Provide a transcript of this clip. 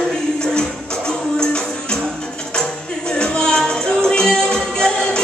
اوعى.